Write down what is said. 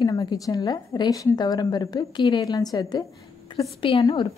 நம்ம கிச்சனில் ரேஷன் துவரம்பருப்பு கீரையெல்லாம் சேர்த்து கிறிஸ்பியான ஒரு